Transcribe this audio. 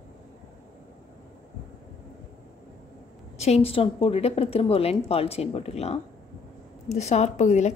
Chain stone போட்டுட்டு அப்புறம் திரும்ப ஒரு லைன் பால் செயின் போட்டுக்கலாம். இந்த ஷார்ப் பகுதியில்.